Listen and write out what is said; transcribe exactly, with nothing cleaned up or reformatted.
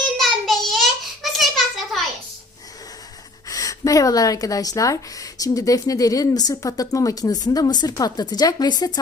Günden beri mısır patlatıyoruz. Merhabalar arkadaşlar. Şimdi Defne Derin mısır patlatma makinesinde mısır patlatacak ve size.